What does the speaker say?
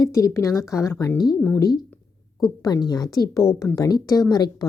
திருப்பி நாங்கள் கவர் பண்ணி மூடி குக் பண்ணியாச்சு. இப்போ ஓப்பன் பண்ணி டர்மரிக்.